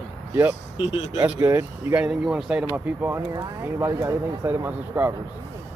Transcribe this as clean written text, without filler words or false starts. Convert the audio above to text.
Yep, that's good. You got anything you want to say to my people on here? Anybody got anything to say to my subscribers?